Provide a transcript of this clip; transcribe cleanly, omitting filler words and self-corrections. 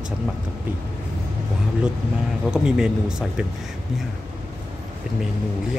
ชั้นหมักกะปิ ว้าวเลิศมาก แล้วก็มีเมนูใส่เป็นเนี่ย เป็นเมนูเรียก